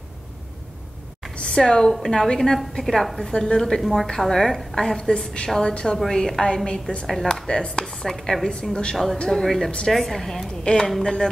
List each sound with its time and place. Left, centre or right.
1.3 s a sound: centre
2.0 s a woman's voice: centre
3.3 s a woman's voice: centre
7.1 s a woman's voice: centre